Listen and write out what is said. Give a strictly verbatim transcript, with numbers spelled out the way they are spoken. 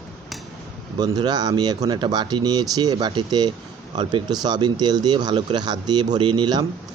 বন্ধুরা, আমি এখন একটা বাটি নিয়েছি। বাটিতে অল্প একটু সয়াবিন তেল দিয়ে ভালো করে হাত দিয়ে ভরিয়ে নিলাম।